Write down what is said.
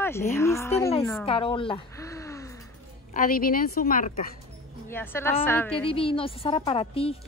Vean este de la escarola. Adivinen su marca. Ya se la sabe. Ay, qué divino. Esa es para ti.